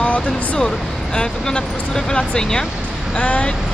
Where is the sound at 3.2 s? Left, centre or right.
Left.